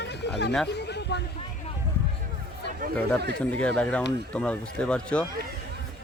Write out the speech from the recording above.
আবিনার। তো এটা পিছন দিকে ব্যাকগ্রাউন্ড তোমরা বুঝতে পারছো।